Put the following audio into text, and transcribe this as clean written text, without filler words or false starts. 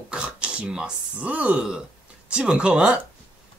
书きます。基本课文。